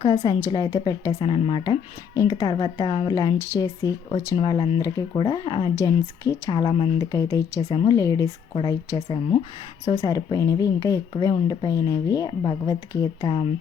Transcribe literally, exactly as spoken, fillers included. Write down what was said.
సంచిలో అయితే పెట్టేశాను అనమాట. ఇంకా తర్వాత లంచ్ చేసి వచ్చిన వాళ్ళందరికీ కూడా జెంట్స్కి చాలామందికి అయితే ఇచ్చేసాము, లేడీస్కి కూడా ఇచ్చేసాము. సో సరిపోయినవి, ఇంకా ఎక్కువే ఉండిపోయినవి. భగవద్గీత.